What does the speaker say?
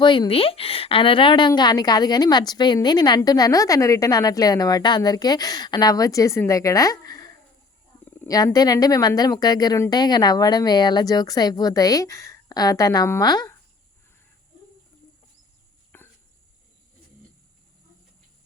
పోయింది. అనరావడం కానీ కాదు కానీ మర్చిపోయింది. నేను అంటున్నాను, తను రిటర్న్ అనట్లేదు అనమాట. అందరికీ నవ్వొచ్చేసింది అక్కడ. అంతేనండి, మేమందరం ఒక్క దగ్గర ఉంటే ఇక నవ్వడం అలా జోక్స్ అయిపోతాయి. తన అమ్మ.